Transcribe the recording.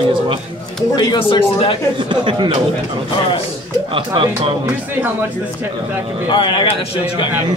As well. Are you gonna search the deck? No. I don't care. Alright. You see how much this deck can be. Alright, I got the shields. You got game.